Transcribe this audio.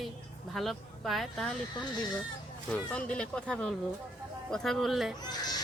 ভালো পায় তাহলে ফোন দিব, ফোন দিলে কথা বলবো, কথা বললে।